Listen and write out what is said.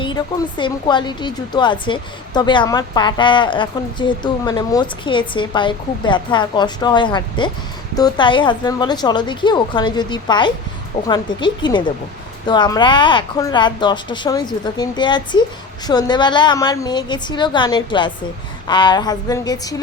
এইরকম সেম কোয়ালিটির জুতো আছে, তবে আমার পাটা এখন যেহেতু মানে মোচ খেয়েছে, পায়ে খুব ব্যথা, কষ্ট হয় হাঁটতে, তো তাই হাজব্যান্ড বলে চলো দেখি ওখানে যদি পাই ওখান থেকেই কিনে দেবো। তো আমরা এখন রাত 10টার সময় জুতো কিনতে যাচ্ছি। সন্ধেবেলা আমার মেয়ে গেছিলো গানের ক্লাসে আর হাজব্যান্ড গেছিলো।